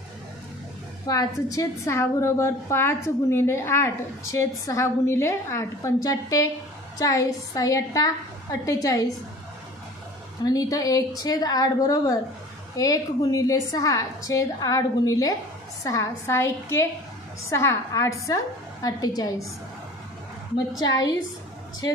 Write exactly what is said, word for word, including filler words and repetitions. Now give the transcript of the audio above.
पाच छेद सहा बरोबर पाच गुणिले आठ छेद सहा गुणिले आठ, पंचाट्टे चाळीस, सहा अठ्ठा अठ्ठेचाळीस. आणि इथं एक छेद आठ बरोबर एक गुणिले सहा छेद आठ गुणिले सहा, सहा एक्के सहा, आठ सहा अठ्ठेचाळीस. मग चाळीस छेद.